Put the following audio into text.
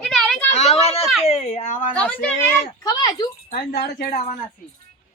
એ direct આવશે. આવવાના છે, આવવાના છે. ખબર હજુ? ત્રણ દાડે છેડે આવવાના છે.